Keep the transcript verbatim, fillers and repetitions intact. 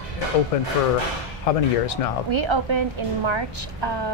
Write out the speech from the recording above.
Open for how many years now? We opened in March of